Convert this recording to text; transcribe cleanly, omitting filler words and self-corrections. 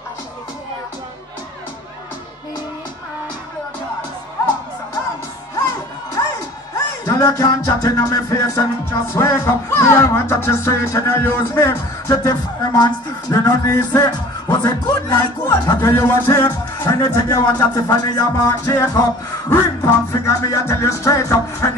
Tell you can't chat in my face and just wake up. Me I want touch the street and you use me. Get the man, you know this it. Was it good like gold? I tell you what, Jake. Anything you want, Tiffany, you Marc Jacob. Ring palm finger me, I tell you straight up.